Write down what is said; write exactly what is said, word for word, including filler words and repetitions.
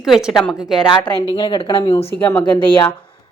വെച്ചിട്ട് നമുക്ക് കയറാം. ആ ട്രെൻഡിങ്ങിൽ കിടക്കുന്ന മ്യൂസിക് നമുക്ക് എന്ത് ചെയ്യാം?